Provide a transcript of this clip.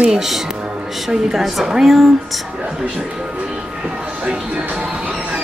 Let me show you guys around. Yeah, I appreciate that, man. Thank you.